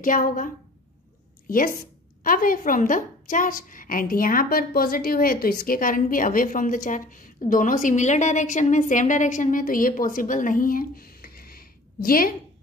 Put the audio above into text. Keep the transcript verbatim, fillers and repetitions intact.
क्या होगा? Yes, away from the charge. And यहाँ पर पॉजिटिव है तो इसके कारण भी away from the charge. दोनों सिमिलर डायरेक्शन में, सेम डायरेक्शन में, तो ये पॉसिबल नहीं है। ये।